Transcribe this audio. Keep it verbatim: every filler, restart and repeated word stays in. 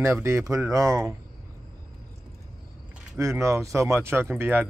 Never did put it on. You know, so my truck can be out.